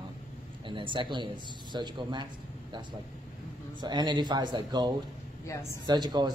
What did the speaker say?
And then secondly is surgical mask. That's like, so N95 is like gold. Yes. Surgical is